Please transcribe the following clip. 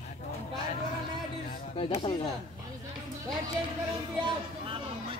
Umpire द्वारा नया decision, bat change करो अंपायर।